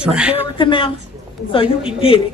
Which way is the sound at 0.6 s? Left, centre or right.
Centre.